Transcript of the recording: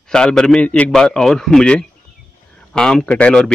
साल भर में एक बार और मुझे आम, कटहल और।